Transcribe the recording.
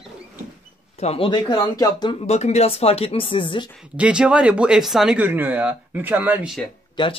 Tamam, odayı karanlık yaptım. Bakın biraz fark etmişsinizdir. Gece var ya, bu efsane görünüyor ya. Mükemmel bir şey. Gerçekten.